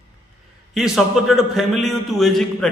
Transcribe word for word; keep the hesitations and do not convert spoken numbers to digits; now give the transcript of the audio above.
He supported family with waging.